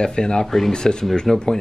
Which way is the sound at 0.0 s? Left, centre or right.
Centre.